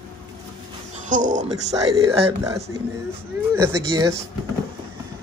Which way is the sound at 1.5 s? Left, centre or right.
Centre.